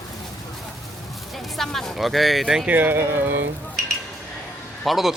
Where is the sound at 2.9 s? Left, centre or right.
Right.